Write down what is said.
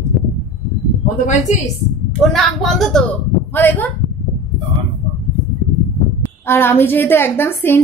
গন্ধ পাইছিস? ওর নাক বন্ধ তো। দেখুন। আর আমি যেহেতু একদম।